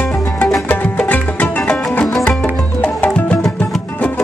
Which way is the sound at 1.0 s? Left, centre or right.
Left.